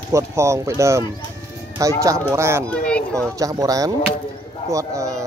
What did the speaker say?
គាត់ផងពីដើមហើយចាស់បុរាណចាស់បុរាណគាត់។